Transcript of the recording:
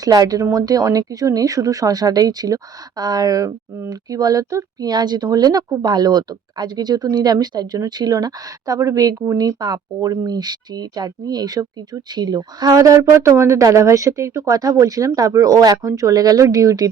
স্যালাডের মধ্যে অনেক কিছু নেই, শুধু শসাটাই ছিল। আর কী বলতো, পেঁয়াজ হলে না খুব ভালো হতো, আজকে যেহেতু নিরামিষ তার জন্য ছিল না। তারপরে বেগুনি, পাঁপড়, মিষ্টি, চাটনি এইসব কিছু ছিল। খাওয়া দাওয়ার পর তোমাদের দাদাভাইয়ের সাথে একটু কথা বলছিলাম, তারপর ও এখন চলে গেল ডিউটি।